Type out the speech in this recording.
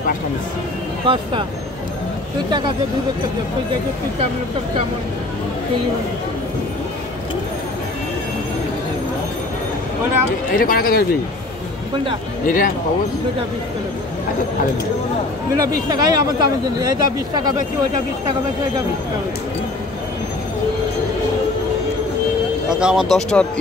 পাঁচটা নিচ্ছি। পাঁচটা। তুই টাকা দিয়ে বিবেক করতে, তুই দেখি তুই কেমন, তোর কেমন তুই। ওটা এটা কত টাকা ধরবি? কোনটা? এটা কবজ। দুটা 20 টাকা। আচ্ছা, দুটা 20 টাকাই আমার দামের জিনিস। এটা 20 টাকা বেশি, ওইটা 20 টাকা বেশি, এটা 20 টাকা বেশি। কাকা আমার 10টা।